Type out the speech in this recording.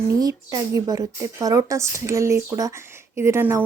ನೀಟಾಗಿ ಬರುತ್ತೆ. ಪರೋಟ ಸ್ಟೈಲಲ್ಲಿ ಕೂಡ ಇದನ್ನು ನಾವು.